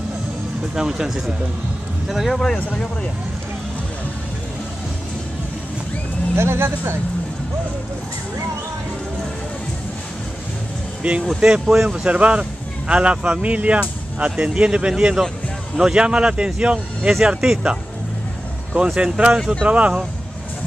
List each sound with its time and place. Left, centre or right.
0.7 s speech: centre
6.3 s speech: right
11.0 s speech: right
18.9 s speech: right